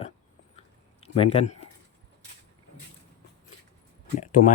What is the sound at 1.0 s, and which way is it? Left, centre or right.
Speech, left.